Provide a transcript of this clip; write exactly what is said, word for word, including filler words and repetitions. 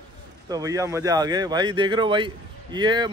तो भैया मजा आ गए भाई, देख रहे हो भाई ये।